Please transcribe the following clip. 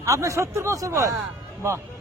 আপনার 70 বছর বয়স? বাহ।